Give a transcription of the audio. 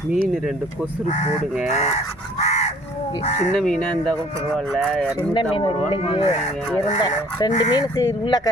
மீன் ரெண்டு கொசுறு போடுங்க. சின்ன மீனாக இருந்தால் கூட பரவாயில்ல. சின்ன மீன் இல்லையே. இருந்தா ரெண்டு மீனுக்கு உள்ள.